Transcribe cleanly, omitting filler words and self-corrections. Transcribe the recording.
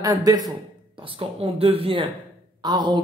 Un défaut, parce qu'on devient arrogant.